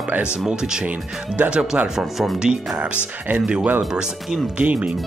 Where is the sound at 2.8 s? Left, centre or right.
Right.